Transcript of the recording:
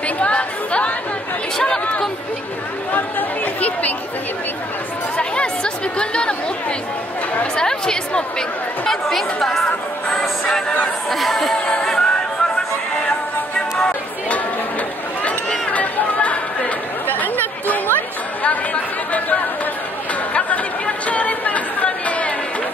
Pink pasta ان شاء الله بتكون pink، أكيد pink إذا هي pink pasta، بس أحيانا الصوص بيكون لونه مو pink، بس اهم شيء اسمه pink. Pink pasta. كأنه too much. Casa di piacere per stranieri.